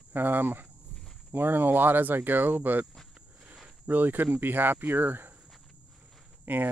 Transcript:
Learning a lot as I go, but really couldn't be happier.